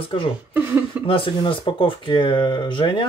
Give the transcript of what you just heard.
Скажу. У нас сегодня на распаковке Женя.